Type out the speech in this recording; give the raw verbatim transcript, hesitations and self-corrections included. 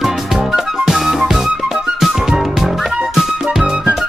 (no speech)